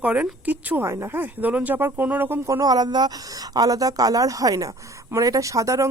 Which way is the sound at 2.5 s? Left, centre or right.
Right.